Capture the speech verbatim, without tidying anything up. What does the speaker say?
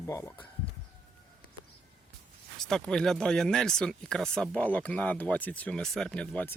Балок. Ось так виглядає Нельсон і краса балок на двадцять сьоме серпня.